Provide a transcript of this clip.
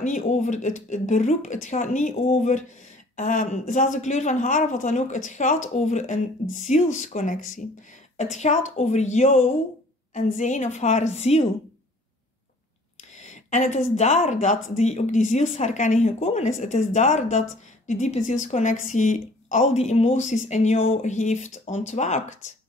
Niet over het beroep, het gaat niet over zelfs de kleur van haar of wat dan ook. Het gaat over een zielsconnectie. Het gaat over jou en zijn of haar ziel. En het is daar dat ook die zielsherkenning gekomen is. Het is daar dat die diepe zielsconnectie al die emoties in jou heeft ontwaakt.